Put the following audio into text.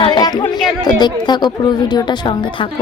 তো দেখতে থাকো পুরো ভিডিওটা, সঙ্গে থাকো।